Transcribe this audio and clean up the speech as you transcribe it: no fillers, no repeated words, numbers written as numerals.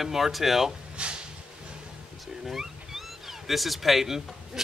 I'm Martell. What's your name? This is Peyton.